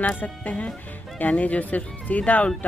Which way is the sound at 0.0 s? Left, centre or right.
Left.